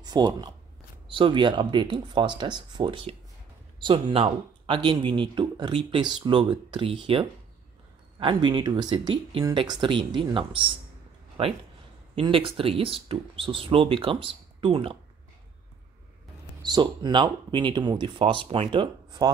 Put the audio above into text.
4 now. So we are updating fast as 4 here. So now again we need to replace slow with 3 here, and we need to visit the index 3 in the nums, right? Index 3 is 2, so slow becomes 2 now. So now we need to move the fast pointer. Fast